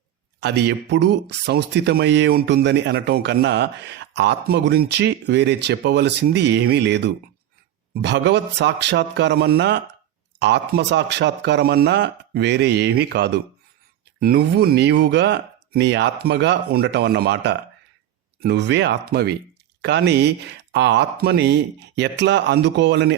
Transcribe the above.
అది ఎప్పుడూ సంస్థితమయ్యే ఉంటుందని అనటం కన్నా ఆత్మ గురించి వేరే చెప్పవలసింది ఏమీ లేదు. భగవత్ సాక్షాత్కారమన్నా ఆత్మ సాక్షాత్కారమన్నా వేరే ఏమీ కాదు. నువ్వు నీవుగా నీ ఆత్మగా ఉండటం అన్నమాట. నువ్వే ఆత్మవి. కానీ ఆ ఆత్మని ఎట్లా అందుకోవాలని.